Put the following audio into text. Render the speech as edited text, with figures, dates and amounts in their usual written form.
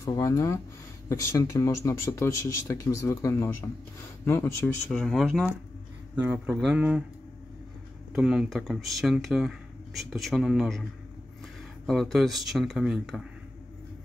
Szlifowania, jak ścianki można przetoczyć takim zwykłym nożem. No oczywiście, że można, nie ma problemu. Tu mam taką ściankę przetoczoną nożem, ale to jest ścianka miękka.